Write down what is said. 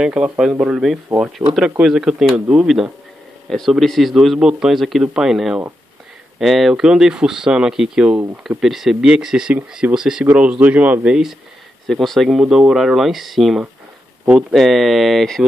Que ela faz um barulho bem forte. Outra coisa que eu tenho dúvida é sobre esses dois botões aqui do painel, ó. O que eu andei fuçando aqui, que eu percebi é que se você segurar os dois de uma vez, você consegue mudar o horário lá em cima. Ou, se